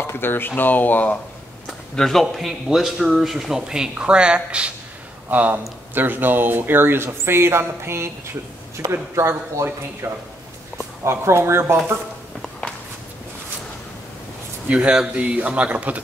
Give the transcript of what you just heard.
There's no paint blisters, there's no paint cracks, there's no areas of fade on the paint. It's a good driver quality paint job. Chrome rear bumper. You have the, I'm not going to put the